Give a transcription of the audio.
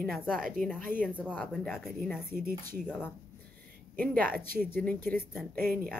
Za a daina, har yanzu ba abin da aka daina, sai dai ci gaba. Inda a ce jinin Kiristan ɗaya ne.